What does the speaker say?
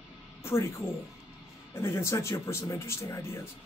Pretty cool. And they can set you up for some interesting ideas.